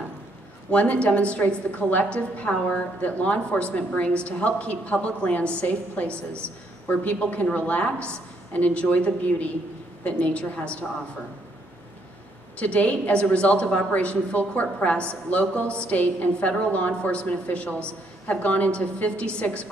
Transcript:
One that demonstrates the collective power that law enforcement brings to help keep public lands safe places where people can relax and enjoy the beauty that nature has to offer. To date, as a result of Operation Fullcourt Press, local, state, and federal law enforcement officials have gone into 56